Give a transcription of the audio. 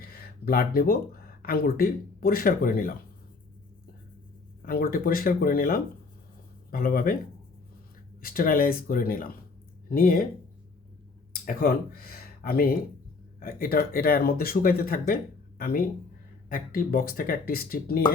Blood নেব। আঙ্গুলটি পরিষ্কার করে নিলাম, আঙ্গুলটি পরিষ্কার করে নিলাম, ভালোভাবে স্টেরাইলাইজ করে নিলাম। নিয়ে এখন আমি এটা এটা এর মধ্যে শুকাইতে থাকবে। আমি একটি বক্স থেকে একটি স্ট্রিপ নিয়ে।